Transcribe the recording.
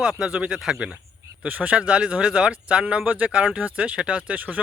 আপনার জমিতে থাকবে না। তো শশার জালি ঝরে যাওয়ার 4 নম্বর যে কারণটি হচ্ছে সেটা হচ্ছে শোষক।